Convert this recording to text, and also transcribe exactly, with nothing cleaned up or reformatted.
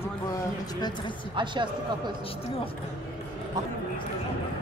Типа, на чемпионате России. А сейчас ты какой? Четвертый.